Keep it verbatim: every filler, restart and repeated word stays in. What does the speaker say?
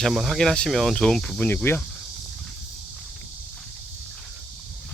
한번 확인하시면 좋은 부분이고요.